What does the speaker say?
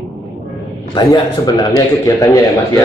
Banyak sebenarnya kegiatannya ya Mas ya.